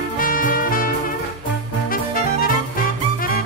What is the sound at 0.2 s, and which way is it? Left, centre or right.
Music, left.